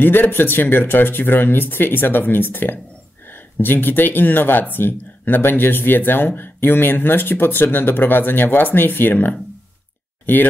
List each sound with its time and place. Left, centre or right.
0.0 s speech: left